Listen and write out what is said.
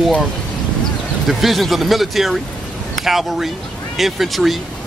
Divisions of the military, cavalry, infantry,